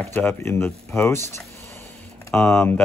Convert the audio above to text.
Up in the post.